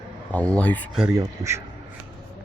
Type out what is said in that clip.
Vallahi süper yapmış.